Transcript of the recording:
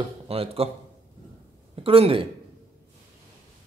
ఎత్తుకో. ఎక్కడుంది?